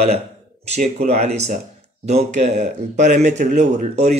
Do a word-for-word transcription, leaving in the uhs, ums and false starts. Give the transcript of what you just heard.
Voilà، مشي كله على اليسار. Donc ال paramètre الأول.